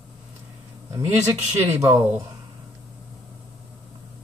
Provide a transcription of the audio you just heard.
The Music Shitty Bowl.